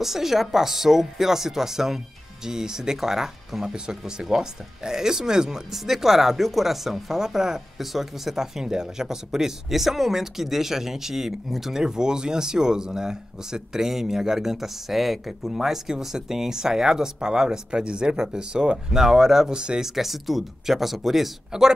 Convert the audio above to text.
Você já passou pela situação de se declarar para uma pessoa que você gosta? É isso mesmo, se declarar, abrir o coração, falar para a pessoa que você tá afim dela. Já passou por isso? Esse é um momento que deixa a gente muito nervoso e ansioso, né? Você treme, a garganta seca, e por mais que você tenha ensaiado as palavras para dizer para a pessoa, na hora você esquece tudo. Já passou por isso? Agora